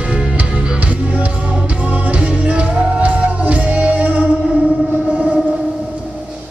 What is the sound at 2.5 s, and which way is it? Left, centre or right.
Music, right.